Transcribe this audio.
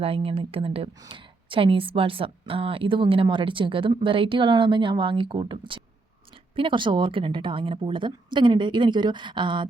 ഇങ്ങനെ നിൽക്കുന്നുണ്ട്. Chinese balsam ഇതും ഇങ്ങനെ മുരടിച്ച് നിൽക്കും. അതും വെറൈറ്റികളാകുമ്പോൾ ഞാൻ വാങ്ങിക്കൂട്ടും. പിന്നെ കുറച്ച് ഓർക്കിഡ് ഉണ്ട് കേട്ടോ ഇങ്ങനെ പൂവുള്ളത്. ഇതെങ്ങനെയുണ്ട്? ഇതെനിക്കൊരു